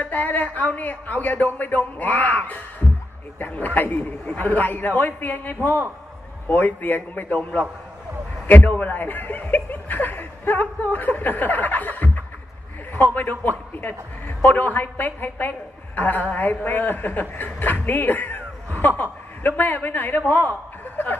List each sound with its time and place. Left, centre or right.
0.0 s speech: left
8.8 s speech: left